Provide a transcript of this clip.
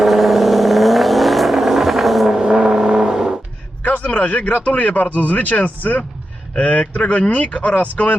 W każdym razie gratuluję bardzo zwycięzcy, którego nick oraz komentarz.